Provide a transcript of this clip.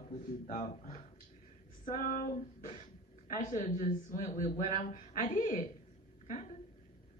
What you thought? So I should have just went with what I did. Kinda.